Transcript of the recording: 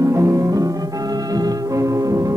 (no speech)